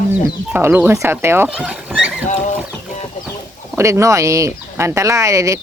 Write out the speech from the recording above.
เฝ้าลูกให้สาวแต๋ว โอ้ เด็กน้อยนี่อันตรายเลยเด็ก